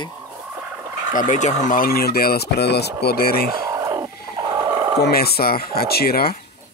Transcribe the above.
Acabei de arrumar o ninho delas para elas poderem começar a tirar.